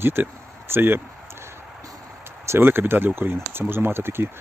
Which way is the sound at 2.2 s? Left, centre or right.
Right.